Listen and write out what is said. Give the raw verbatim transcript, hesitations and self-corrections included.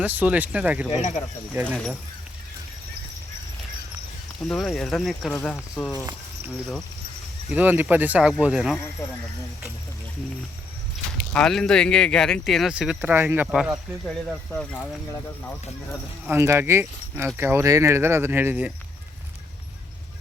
ಅಂದರೆ ಸೂಲು ಎಷ್ಟನೇದಾಗಿರ್ಬೋದು? ಎರಡನೇ ಕರ ಸರ್ ಇದು. ಎರಡನೇದು. ಒಂದು ವೇಳೆ ಎರಡನೇ ಕರದ ಹಸು ಇದು. ಇದು ಒಂದು ಇಪ್ಪತ್ತು ದಿವಸ ಆಗ್ಬೋದೇನೋ. ಹ್ಞೂ ಸರ್, ಒಂದು ಹದಿನೈದು ಇಪ್ಪತ್ತು ದಿವಸ ಬೇಕು. ಹ್ಞೂ ಹಾಲಿಂದು ಹೆಂಗೆ ಗ್ಯಾರಂಟಿ ಏನಾದ್ರು ಸಿಗುತ್ತಾ ಹೆಂಗಪ್ಪ? ಅವ್ರು ಹತ್ತು ಲೀಟ್ರ್ ಹೇಳಿದಾರೆ ಸರ್. ನಾವು ಹೆಂಗೆ ಹೇಳೋದು, ನಾವು ತಂದಿರೋದು. ಹಂಗಾಗಿ ಓಕೆ, ಅವ್ರು ಏನು ಹೇಳಿದಾರೆ ಅದನ್ನು ಹೇಳಿದ್ವಿ.